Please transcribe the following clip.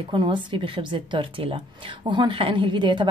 يكون وصفي بخبز التورتيلا. وهون حانهي الفيديو تبع.